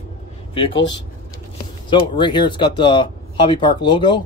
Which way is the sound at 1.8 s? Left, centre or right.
Centre.